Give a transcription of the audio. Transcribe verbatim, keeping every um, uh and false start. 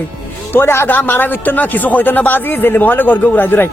তোলে আগা মানা করতো না, কিছু হইতো না বাজি জেলে মহলে গর্গ উড়াই দুরাই।